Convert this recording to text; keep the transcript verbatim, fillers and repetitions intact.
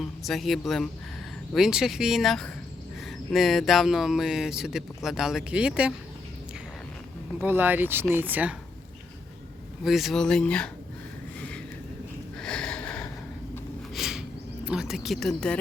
Загиблим в інших війнах. Недавно ми сюди покладали квіти. Була річниця визволення. Отакі тут дерева.